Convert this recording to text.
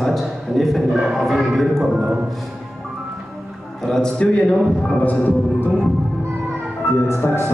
Zatra anefa ny averimberiko aminao. Raha tsy teo ianao, ambasadaoron'ny Tompo, dia tsy tahaka.